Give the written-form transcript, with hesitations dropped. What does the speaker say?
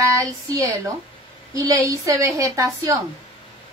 El cielo y le hice vegetación.